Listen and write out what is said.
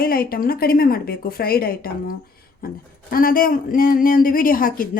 ಐಟಮ್ನ ಕಡಿಮೆ ಮಾಡಬೇಕು, fried item ಅಂತ. ನಾನು ಅದೇ ಒಂದು ವಿಡಿಯೋ ಹಾಕಿದ್ನ.